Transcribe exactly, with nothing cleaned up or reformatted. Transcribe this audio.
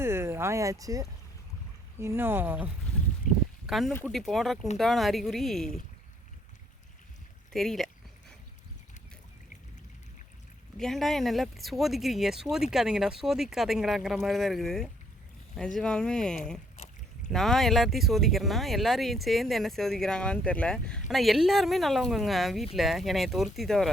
ஆயாச்சு. இன்னும் கண்ணுக்குட்டி போடுறதுக்கு உண்டான அறிகுறி தெரியல. ஏன்டா என்னெல்லாம் சோதிக்கிறீங்க, சோதிக்காதீங்கடா சோதிக்காதீங்கடாங்கிற மாதிரி தான் இருக்குது. நிஜமாலுமே நான் எல்லாத்தையும் சோதிக்கிறேன்னா எல்லாரையும் சேர்ந்து என்ன சோதிக்கிறாங்களான்னு தெரில. ஆனால் எல்லாருமே நல்லவங்கங்க வீட்டில், என்னைய துரத்தி தவிர.